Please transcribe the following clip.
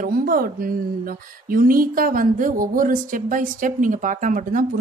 ரொம்ப யுனிக்காக வந்து ஒவ்வொரு step by step நீங்கள் பார்த்தா மட்டும்தான்.